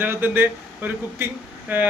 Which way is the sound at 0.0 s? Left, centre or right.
Right.